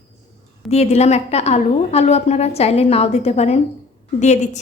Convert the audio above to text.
দিয়ে দিলাম একটা আলু। আলু আপনারা চাইলে নাও দিতে পারেন। দিয়ে দিচ্ছি।